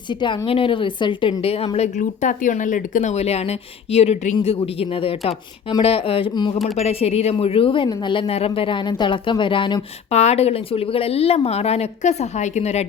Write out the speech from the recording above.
അങ്ങനെ ഒരു റിസൾട്ട് ഉണ്ട്. നമ്മൾ ഗ്ലൂട്ടാത്തിയോണെല്ലാം എടുക്കുന്ന പോലെയാണ് ഈ ഒരു ഡ്രിങ്ക് കുടിക്കുന്നത് കേട്ടോ. നമ്മുടെ മുഖമുൾപ്പെടെ ശരീരം മുഴുവൻ നല്ല നിറം വരാനും തിളക്കം വരാനും പാടുകളും ചുളിവുകളെല്ലാം മാറാനൊക്കെ സഹായിക്കുന്ന ഒരു